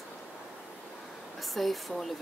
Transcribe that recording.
I say fall of.